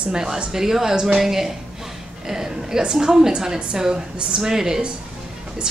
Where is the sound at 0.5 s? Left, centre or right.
Centre.